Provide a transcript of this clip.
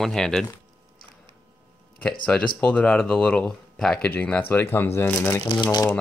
One-handed. Okay, so I just pulled it out of the little packaging. That's what it comes in, and then it comes in a little